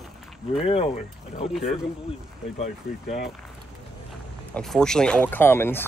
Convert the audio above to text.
Really? I couldn't freaking believe it. They probably freaked out. Unfortunately, all commons.